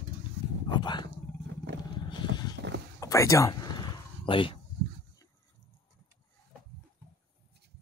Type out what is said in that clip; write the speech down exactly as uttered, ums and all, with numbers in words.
Опа. Пойдем. Лови.